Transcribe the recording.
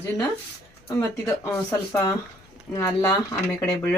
ಮತ್ತಿದು ಸ್ವಲ್ಪ ಅಲ್ಲ, ಆಮೇಲೆ ಕಡೆ ಬೆಳ್ಳುಳ್ಳಿ.